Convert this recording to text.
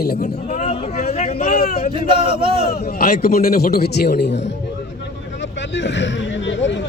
لگنا۔ آ اک منڈے نے فوٹو کھچی ہونی آ۔